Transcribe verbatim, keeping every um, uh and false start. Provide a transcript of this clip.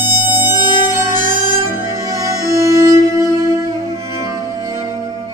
(no speech)